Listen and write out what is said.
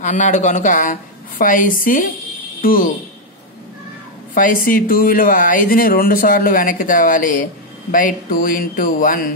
అన్నాడు కనుక 5C2 5C2 విలువ 5ని 2 సార్లు వెనక్కి తేవాలి, బై 2 ఇంటూ 1.